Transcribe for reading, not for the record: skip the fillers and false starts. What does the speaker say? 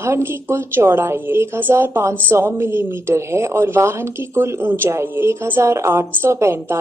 वाहन की कुल चौड़ाई 1500 मिलीमीटर है और वाहन की कुल ऊंचाई 1845।